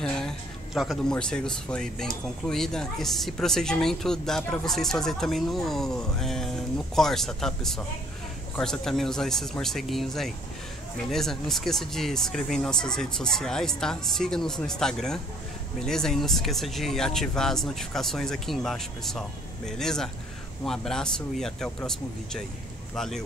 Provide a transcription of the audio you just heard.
Troca do morcegos foi bem concluída. Esse procedimento dá pra vocês fazer também no Corsa, tá, pessoal? Corsa também usa esses morceguinhos aí, beleza? Não esqueça de se inscrever em nossas redes sociais, tá? Siga-nos no Instagram, beleza? E não esqueça de ativar as notificações aqui embaixo, pessoal, beleza? Um abraço e até o próximo vídeo aí. Valeu!